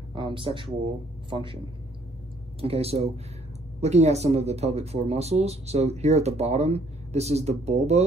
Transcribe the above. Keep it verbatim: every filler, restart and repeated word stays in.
um, sexual function. Okay, so looking at some of the pelvic floor muscles. So here at the bottom, this is the bulbo.